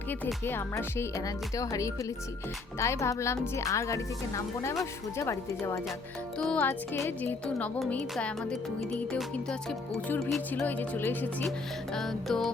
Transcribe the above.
থেকে আমরা সেই এনার্জিটাও হারিয়ে ফেলেছি। তাই ভাবলাম যে আর গাড়ি থেকে নামবো না, এবার সোজা বাড়িতে যাওয়া যাক। তো আজকে যেহেতু নবমী, তাই আমাদের টুঙ্গিদিঘিতেও কিন্তু আজকে প্রচুর ভিড় ছিল। এই যে চলে এসেছি। তো।